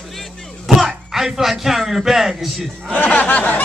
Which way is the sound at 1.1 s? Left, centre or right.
Centre.